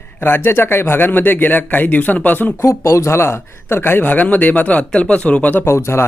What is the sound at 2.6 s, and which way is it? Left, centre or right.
Speech, left.